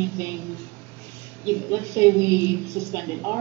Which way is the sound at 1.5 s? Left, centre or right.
Right.